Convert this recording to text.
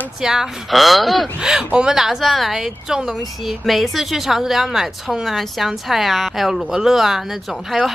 家。我们打算来种东西，每一次去超市都要买葱啊、香菜啊，还有罗勒啊那种，它有。